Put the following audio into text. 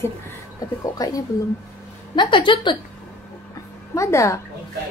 Tapi kok kayaknya belum. なんかちょっとまだ。